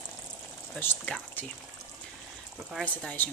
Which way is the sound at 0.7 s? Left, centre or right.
Left.